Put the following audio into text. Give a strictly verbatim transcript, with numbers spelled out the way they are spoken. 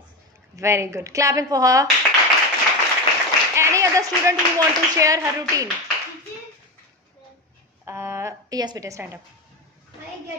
Very good. Clapping for her. Any other student who want to share her routine? Uh, yes, beta, stand up. I get.